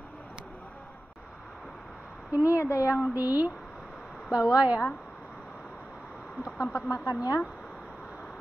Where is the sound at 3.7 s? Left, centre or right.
Centre.